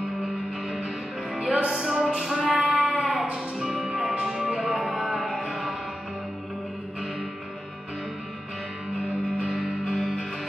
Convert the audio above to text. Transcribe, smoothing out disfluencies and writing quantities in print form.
You're so tragedy that you are hard on me.